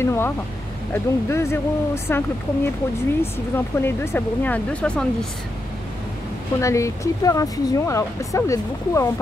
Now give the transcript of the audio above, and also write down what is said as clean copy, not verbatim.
Noir. Donc 2,05 le premier produit. Si vous en prenez deux, ça vous revient à 2,70. On a les clippers infusion. Alors ça, vous êtes beaucoup à en